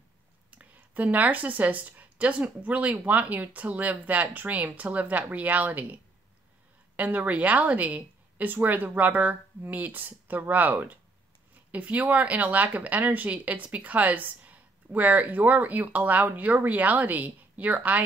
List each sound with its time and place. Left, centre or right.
0.5 s a woman's voice: right
7.0 s a woman's voice: right